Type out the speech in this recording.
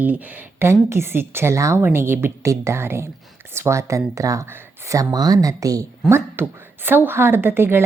ಟಂಕಿಸಿ ಚಲಾವಣೆಗೆ ಬಿಟ್ಟಿದ್ದಾರೆ. ಸ್ವಾತಂತ್ರ್ಯ, ಸಮಾನತೆ ಮತ್ತು ಸೌಹಾರ್ದತೆಗಳ.